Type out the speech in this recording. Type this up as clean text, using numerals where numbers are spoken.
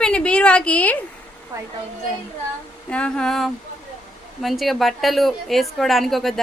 పిన్ని బీరువాకి? 5000. ఆహా, మంచిగా బట్టలు వేసుకోవడానికి ఒక.